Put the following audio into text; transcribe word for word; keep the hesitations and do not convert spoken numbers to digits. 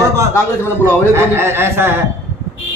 कांग्रेस में बुलाओ ऐसा है।